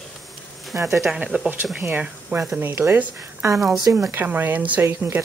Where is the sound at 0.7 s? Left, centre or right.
Right.